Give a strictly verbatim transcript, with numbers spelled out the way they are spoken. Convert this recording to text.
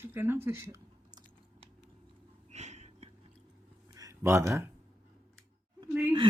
Chicken fish. బాగుందా?